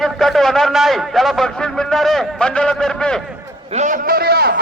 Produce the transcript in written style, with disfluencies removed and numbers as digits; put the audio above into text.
Cut होणार नाही, त्याला बक्षीस मिळणार आहे मंडळातर्फे. लवकर या.